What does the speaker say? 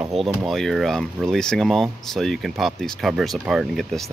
Hold them while you're releasing them all, so you can pop these covers apart and get this thing.